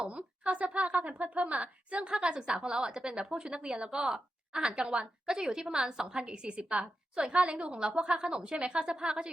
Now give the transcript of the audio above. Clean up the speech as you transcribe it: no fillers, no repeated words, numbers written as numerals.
ม ค่าเสื้อผ้า ค่าแพมเพิร์สเพิ่มมา ซึ่งค่าการศึกษาของเราอ่ะจะเป็นแบบพวกชุดนักเรียนแล้วก็อาหารกลางวันก็จะอยู่ที่ประมาณ 2,000กับอีก40 บาท ส่วนค่าเลี้ยงดูของเราพวกค่าขนมใช่ไหมค่าเสื้อผ้าก็จะ